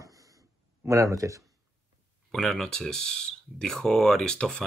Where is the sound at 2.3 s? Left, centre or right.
Centre.